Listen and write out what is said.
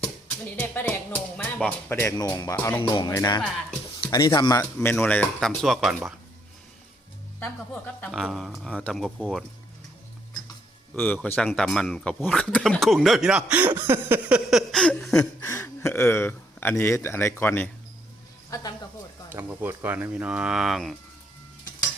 วันนี้ได้ปลาแดกโหนงมาก บอกปลาแดกโหน่งบ่เอาโหน่งๆเลยนะ อันนี้ทำมาเมนูอะไรตำซั่วก่อนบ่ ตำข้าวโพดกับตำกุ้ง ตำข้าวโพด เออคอยสั่งตำมันข้าวโพดกับตำกุ้งด้วยพี่น้อง เออ อันนี้อะไรก่อนนี่ เอาตำข้าวโพดก่อน ตำข้าวโพดก่อนนะพี่น้อง